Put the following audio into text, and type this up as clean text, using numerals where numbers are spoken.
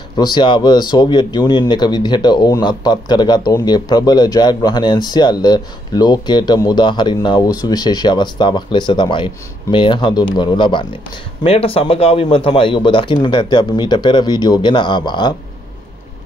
රුසියාව Soviet union එක විදිහට ඔවුන් අත්පත් කරගත් ඔවුන්ගේ ප්‍රබල ජයග්‍රහණයන් සියල්ල ලෝකයට මුදා හරින්නා වූ සුවිශේෂී අවස්ථාවක් ලෙස තමයි මෙය හඳුන්වනු ලබන්නේ. මෙයට සමගාමීව තමයි ඔබ දකින්නට ඇත්තේ අපි මීට පෙර වීඩියෝ ගෙන ආවා.